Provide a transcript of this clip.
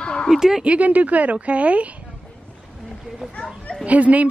You're going to do good, okay? His name's